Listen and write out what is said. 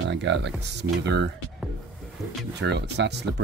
I got like a smoother material. It's not slippery.